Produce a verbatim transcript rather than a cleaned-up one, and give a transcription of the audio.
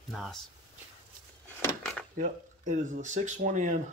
Nice. Yep, it is the six one N.